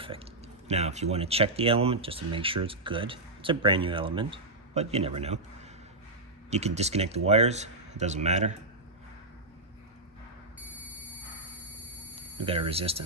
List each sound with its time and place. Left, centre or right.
0.7 s speech: centre
6.5 s speech: centre
12.2 s speech: centre